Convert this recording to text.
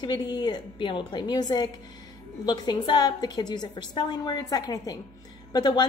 Being able to play music, look things up. The kids use it for spelling words, that kind of thing. But the one